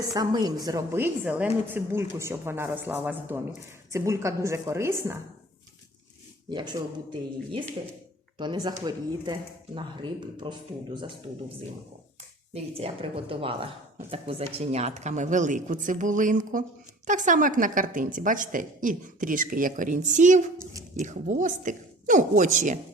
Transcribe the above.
Самим зробити зелену цибульку, щоб вона росла у вас в домі. Цибулька дуже корисна. Якщо ви будете її їсти, то не захворієте на грип і простуду, застуду взимку. Дивіться, я приготувала таку заченятками велику цибулинку. Так само, як на картинці, бачите, і трішки є корінців, і хвостик, ну, очі.